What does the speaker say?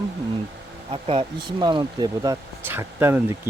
아까 20만원대보다 작다는 느낌.